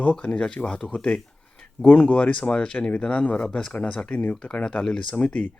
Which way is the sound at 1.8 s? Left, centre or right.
Left.